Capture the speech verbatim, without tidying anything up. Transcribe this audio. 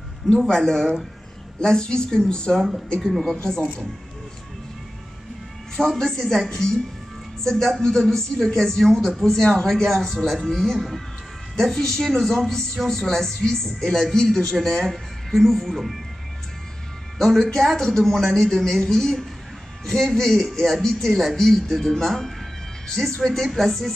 Nos valeurs, la Suisse que nous sommes et que nous représentons. Forte de ces acquis, cette date nous donne aussi l'occasion de poser un regard sur l'avenir, d'afficher nos ambitions sur la Suisse et la ville de Genève que nous voulons. Dans le cadre de mon année de mairie, Rêver et habiter la ville de demain, j'ai souhaité placer